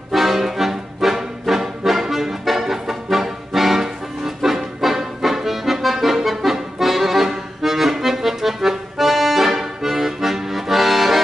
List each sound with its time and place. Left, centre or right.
0.1 s music: centre
5.2 s accordion: centre